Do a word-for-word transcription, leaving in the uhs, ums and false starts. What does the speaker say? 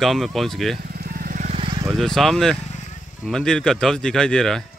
गांव में पहुंच गए और जो सामने मंदिर का ध्वज दिखाई दे रहा है।